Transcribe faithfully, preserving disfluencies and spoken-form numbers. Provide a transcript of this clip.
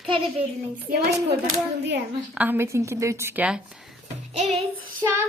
Kare Berlin'in. Yavaş koy bak, kırılıyor hemen. Ahmet'inki de üçgen. Evet, şu an.